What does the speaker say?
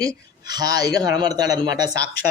హాయిగా కనబడతాడనమాట. సాక్షాత్.